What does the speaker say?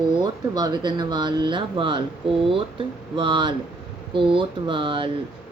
कोत वावे कन्नै वाल, वाल, कोतवाल, कोतवाल।